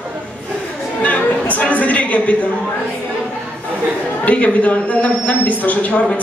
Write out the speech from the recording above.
Nem, szóval ez egy régebbi dal. Régebbi dal, nem biztos, hogy 30.